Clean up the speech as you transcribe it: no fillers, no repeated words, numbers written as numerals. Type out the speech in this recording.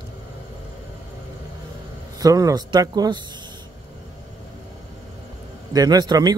Son los tacos de nuestro amigo.